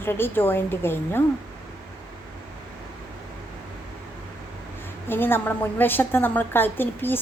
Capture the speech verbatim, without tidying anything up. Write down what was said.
Already joint കഴിഞ്ഞു. ഇനി നമ്മൾ മുൻവശത്ത് നമ്മൾ കഴുത്തിന് പീസ്.